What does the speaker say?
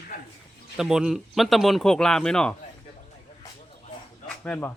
ตำบลมันตำบลโคกรามไหมเนาะ แม่นบ่?